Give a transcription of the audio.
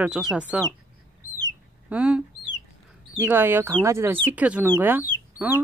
쫓았어? 응? 네가 얘 강아지들 지켜주는 거야? 어?